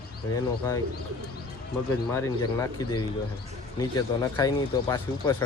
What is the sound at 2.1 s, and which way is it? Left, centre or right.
Speech, centre.